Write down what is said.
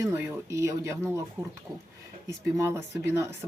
І одягнула куртку і спіймала себе.